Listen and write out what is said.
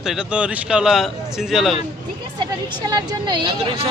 তো এটা তো রিক্সাওয়ালা, সিনজিওয়ালা। ঠিক আছে, এটা রিক্সাওয়ালার জন্যই।